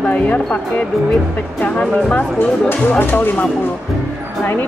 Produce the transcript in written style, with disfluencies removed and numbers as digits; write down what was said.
Bayar pakai duit pecahan 5, 10, 20, atau 50. Nah, ini.